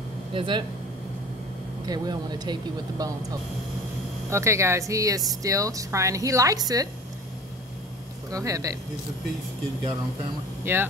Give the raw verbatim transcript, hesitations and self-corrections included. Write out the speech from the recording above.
Is it? Okay, we don't want to tape you with the bones. Okay, guys, he is still trying. He likes it. Go ahead, babe. Here's a piece. You got it on camera? Yeah.